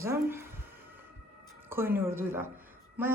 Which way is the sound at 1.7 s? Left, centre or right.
Centre.